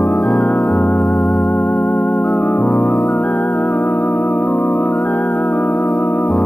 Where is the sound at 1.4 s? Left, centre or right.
Left.